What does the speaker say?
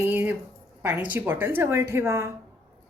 पाण्याची बॉटल जवळ ठेवा.